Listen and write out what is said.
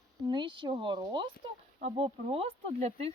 нижчого росту або просто для тих,